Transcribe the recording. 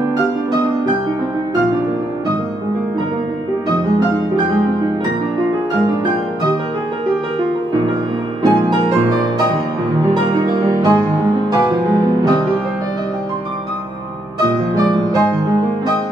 (no speech)